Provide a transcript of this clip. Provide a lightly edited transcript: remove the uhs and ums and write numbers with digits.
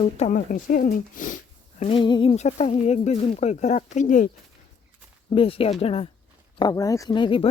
ઉતામળ કંઈ છે નહીં. અને એમ છતાં એક બે દિન કોઈ ઘરાક થઈ જાય, બે ચાર જણા, તો આપણે અહીંથી અહીંથી.